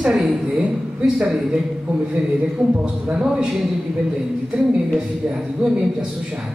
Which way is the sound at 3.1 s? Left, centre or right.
Centre.